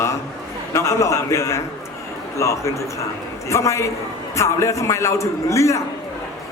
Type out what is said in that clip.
น้องก็หล่อเหมือนเดิมนะ หล่อขึ้นทุกครั้งที่ ทำไมถามเลยว่าทำไมเราถึงเลือก